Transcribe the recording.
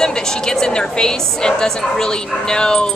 But she gets in their face and doesn't really know.